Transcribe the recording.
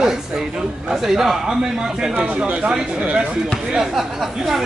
I say you do. I say you don't. I made my $10 off dice, invested into this. You gotta.